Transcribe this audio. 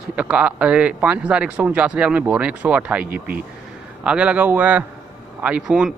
5149 रियाल में बोल रहे हैं, 128 GB। आगे लगा हुआ है आईफोन।